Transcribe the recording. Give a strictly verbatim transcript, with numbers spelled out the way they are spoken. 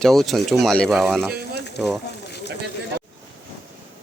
ચૌદસો ને ચુમ્માલીસ ભાવવાનો. જુઓ.